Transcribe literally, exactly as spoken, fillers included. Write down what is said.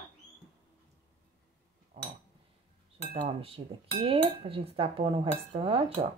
Ó, deixa eu dar uma mexida aqui, pra gente tá pondo o restante, ó.